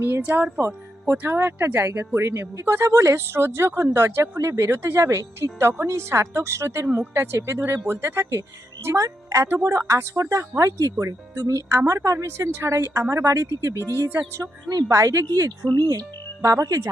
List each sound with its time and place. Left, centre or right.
0.0 s speech: right
9.0 s speech: right
9.5 s a woman's voice: right
11.0 s a woman's voice: right
11.8 s a woman's voice: right
14.1 s speech: right
14.7 s a woman's voice: right